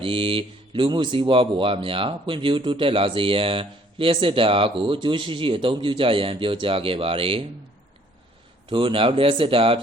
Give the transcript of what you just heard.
ပြီး လူမှုစီးပွားဘဝများ ဖွံ့ဖြိုးတိုးတက်လာစေရန် လျှပ်စစ်ဓာတ်အားကို အကျိုးရှိရှိအသုံးပြုကြရန် ပြောကြားခဲ့ပါတယ်။ ထို့နောက် လျှပ်စစ်ဓာတ်အား။